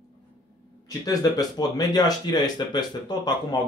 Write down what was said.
Citesc de pe Spot Media, știrea este peste tot, acum au